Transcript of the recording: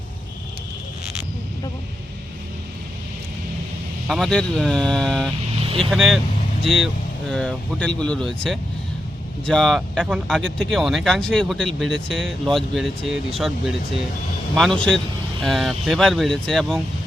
আমাদের এখানে যে হোটেলগুলো রয়েছে, যা এখন আগের থেকে অনেকাংশেই হোটেল বেড়েছে, লজ বেড়েছে, রিসর্ট বেড়েছে, মানুষের ফেভার বেড়েছে এবং।